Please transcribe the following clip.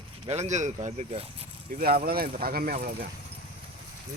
விளைஞ்சது இதுக்கு இது அவ்வளோதான், இந்த ரகமே அவ்வளோதான்.